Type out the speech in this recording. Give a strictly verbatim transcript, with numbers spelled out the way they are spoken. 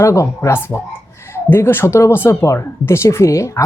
স্বাগতম রাজপথ। দীর্ঘ সতেরো বছর পর দেশে ফিরে।